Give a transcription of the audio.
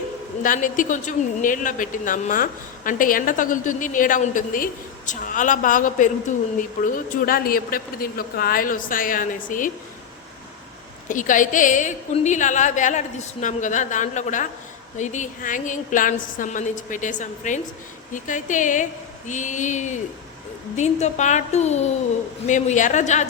దాన్ని ఎత్తి కొంచెం నీడలో పెట్టింది అమ్మ. అంటే ఎండ తగులుతుంది, నీడ ఉంటుంది. చాలా బాగా పెరుగుతూ ఉంది. ఇప్పుడు చూడాలి ఎప్పుడెప్పుడు దీంట్లో కాయలు వస్తాయా అనేసి. ఇక అయితే కుండీలు అలా వేలాడదీస్తున్నాం కదా, దాంట్లో కూడా ఇది హ్యాంగింగ్ ప్లాంట్స్ సంబంధించి పెట్టేసాం ఫ్రెండ్స్. ఇకైతే ఈ దీంతో పాటు మేము ఎర్రజాజి.